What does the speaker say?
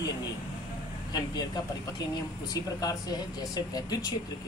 नियम, एम्पियर का परिपथीय नियम उसी प्रकार से है जैसे वैद्युत क्षेत्र के।